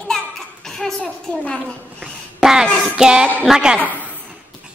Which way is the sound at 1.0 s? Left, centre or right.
Centre.